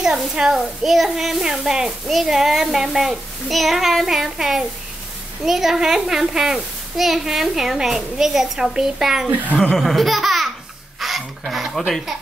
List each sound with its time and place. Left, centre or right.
0.0 s a child's voice: centre
9.8 s laughter: centre
11.0 s a sound: centre